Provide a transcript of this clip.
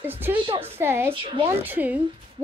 There's two dots there. 1, 2.